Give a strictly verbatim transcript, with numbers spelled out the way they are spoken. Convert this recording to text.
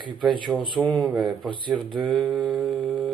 Écrit plein de chansons, ben, à partir de.